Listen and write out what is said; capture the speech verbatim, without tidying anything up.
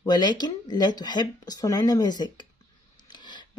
ولكن لا تحب صنع النماذج.